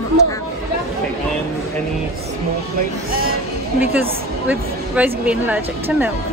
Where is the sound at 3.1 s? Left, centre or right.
Right.